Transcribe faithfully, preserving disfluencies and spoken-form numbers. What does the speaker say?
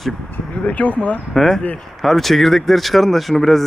Çekirdek yok mu lan? He? Harbi çekirdekleri çıkarın da şunu biraz.